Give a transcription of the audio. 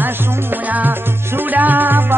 सूं आंसूड़ा।